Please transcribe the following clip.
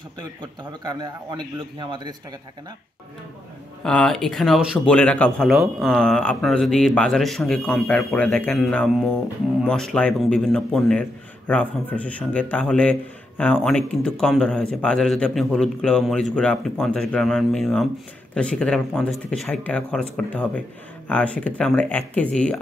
সপ্তাহ ওয়েট করতে হবে, কারণ অনেকগুলো ঘি আমাদের স্টকে থাকে না। এখানে অবশ্য বলে রাখা ভালো, আপনারা যদি বাজারের সঙ্গে কম্পেয়ার করে দেখেন মশলা এবং বিভিন্ন পণ্যের রাফাম ফ্রেশের সঙ্গে, তাহলে অনেক কিন্তু কম ধরা হয়েছে। বাজারে যদি আপনি হলুদ গুঁড়া বা মরিচ গুঁড়া আপনি 50 গ্রাম মিনিমাম, তাহলে সেক্ষেত্রে আপনার 50 থেকে 60 টাকা খরচ করতে হবে। আর সেক্ষেত্রে আমরা 1 কেজি